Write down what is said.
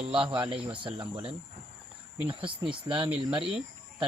আলাইহি ওয়াসাল্লাম বলেন, মিন হুসনি ইসলামিল মারই।